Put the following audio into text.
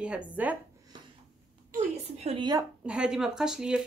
فيها بزاف. سمحوا لي، هذه ما بقاش ليا.